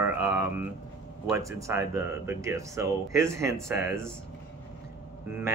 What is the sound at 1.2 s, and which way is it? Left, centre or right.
Speech, centre.